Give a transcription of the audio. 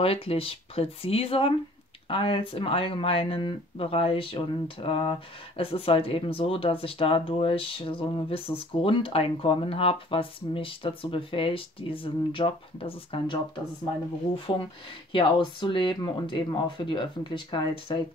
Deutlich präziser als im allgemeinen Bereich und es ist halt eben so, dass ich dadurch so ein gewisses Grundeinkommen habe, was mich dazu befähigt, diesen Job, das ist kein Job, das ist meine Berufung, hier auszuleben und eben auch für die Öffentlichkeit.